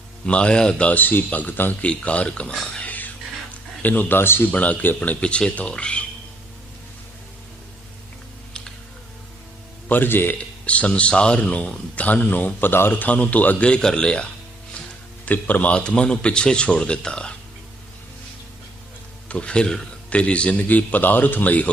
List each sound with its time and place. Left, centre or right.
0.3 s speech: centre
2.8 s a sound: left
3.8 s speech: left
4.5 s speech: left
9.9 s speech: left
10.7 s speech: left
13.7 s a man's voice: centre
15.2 s a man's voice: left
19.3 s speech: centre